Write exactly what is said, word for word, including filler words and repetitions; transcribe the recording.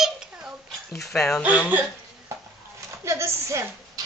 You found him? No, this is him.